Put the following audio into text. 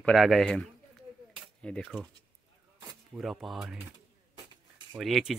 ऊपर आ गए हैं। ये देखो पूरा पहाड़ है। और एक चीज।